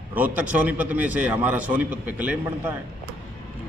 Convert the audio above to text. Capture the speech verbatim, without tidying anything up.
रोहतक सोनीपत में से हमारा सोनीपत पे क्लेम बनता है।